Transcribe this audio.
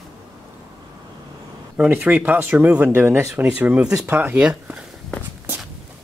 There are only three parts to remove when doing this. We need to remove this part here.